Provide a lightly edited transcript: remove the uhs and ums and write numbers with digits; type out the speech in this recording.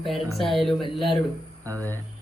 Parents ആയാലും എല്ലാവരോടും. അതെ.